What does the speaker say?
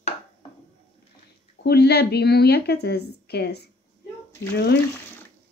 كل بيمويه كتهز كاس، جوج.